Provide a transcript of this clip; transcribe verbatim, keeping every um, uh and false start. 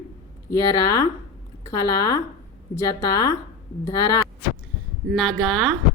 ఎర, కళ, జత, ధర, నగ.